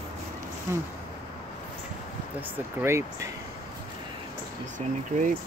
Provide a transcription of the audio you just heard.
That's the grape. Is there any grape?